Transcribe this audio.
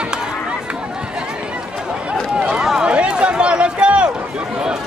Hit somebody, let's go!